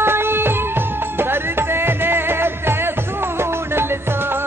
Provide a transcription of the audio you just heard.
در تیرے تے سونل۔